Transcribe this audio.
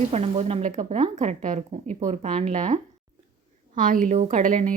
பண்ணும்போது நம்மளுக்கு அப்போ தான் கரெக்டாக இருக்கும். இப்போ ஒரு பேனில் ஆயிலோ கடலெண்ணெயோ.